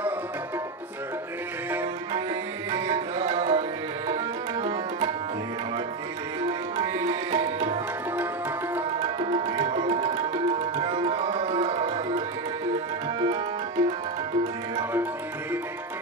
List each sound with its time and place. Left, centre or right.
2.7 s tabla: centre
6.4 s tabla: centre
8.9 s tabla: right
13.2 s tabla: centre